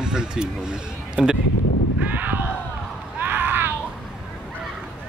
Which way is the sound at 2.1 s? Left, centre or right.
Right.